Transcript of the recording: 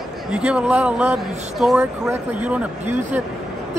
You give it a lot of love, you store it correctly, you don't abuse it.